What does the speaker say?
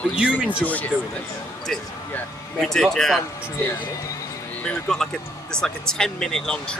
But you enjoyed doing it. Did. Yeah. We did, yeah. Fun creating it. I mean, we've got there's like a 10-minute long